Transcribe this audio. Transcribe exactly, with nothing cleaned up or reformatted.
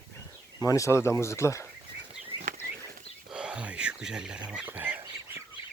Manisalı damızlıklar. Ay şu güzellere bak be.